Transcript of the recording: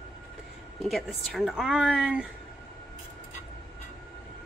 Let me get this turned on.